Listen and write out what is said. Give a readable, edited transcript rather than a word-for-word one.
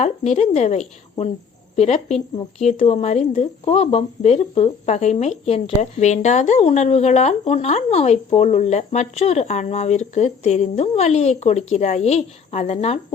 நிறைந்தவை. உன் பிறப்பின் முக்கியத்துவம் அறிந்து கோபம், வெறுப்பு, பகைமை என்ற வேண்டாத உணர்வுகளால் உன் ஆன்மாவைப் போல் உள்ள மற்றொரு ஆன்மாவிற்கு தெரிந்தும் வழியை கொடுக்கிறாயே, அதனால்.